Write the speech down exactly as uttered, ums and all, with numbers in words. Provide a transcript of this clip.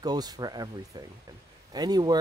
Goes for everything. Anywhere.